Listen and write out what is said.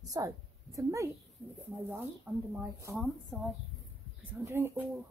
So to make, let me get my rung under my arm, because I'm doing it all.